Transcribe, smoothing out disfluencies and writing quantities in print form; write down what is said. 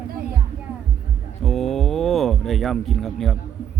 โอ้ ได้ย่ำกินครับนี่ครับ